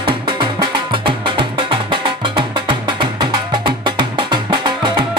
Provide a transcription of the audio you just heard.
(no speech)